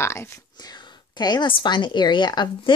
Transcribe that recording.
Okay, let's find the area of